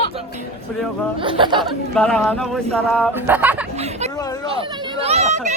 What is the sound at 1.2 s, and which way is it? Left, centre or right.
Speech, centre.